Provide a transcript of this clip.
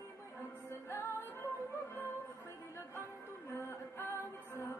At sa langit mong bughaw, may dilag ang tula at awit sa.